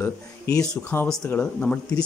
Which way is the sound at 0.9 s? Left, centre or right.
Left.